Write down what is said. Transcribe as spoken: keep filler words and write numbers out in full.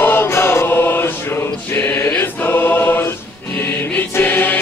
На ощупь через дождь и метель.